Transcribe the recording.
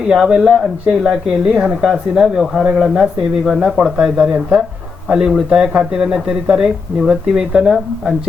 ಯಾವೆಲ್ಲ ಅಂಚೆ ಇಲಾಖೆಯಲ್ಲಿ ಹಣಕಾಸಿನ ವ್ಯವಹಾರಗಳನ್ನು, ಸೇವೆಗಳನ್ನು ಕೊಡ್ತಾ ಇದ್ದಾರೆ ಅಂತ. ಅಲ್ಲಿ ಉಳಿತಾಯ ಖಾತೆಗಳನ್ನು ತೆರೀತಾರೆ, ನಿವೃತ್ತಿ ವೇತನ, ಅಂಚೆ.